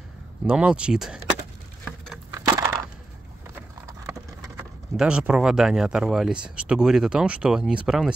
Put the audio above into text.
Но молчит. Даже провода не оторвались, что говорит о том, что неисправность